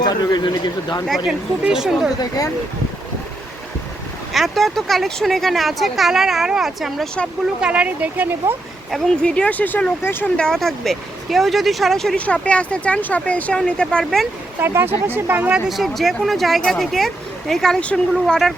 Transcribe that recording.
রোগীর জন্য কিছু দান। দেখেন, খুবই সুন্দর। দেখেন। এত এত কালেকশন এখানে আছে, কালার আরও আছে, আমরা সবগুলো কালারই দেখে নেব এবং ভিডিও শেষে লোকেশন দেওয়া থাকবে। কেউ যদি সরাসরি শপে আসতে চান, শপে এসেও নিতে পারবেন। তার পাশাপাশি বাংলাদেশের যে কোনো জায়গা থেকে এই কালেকশনগুলো অর্ডার।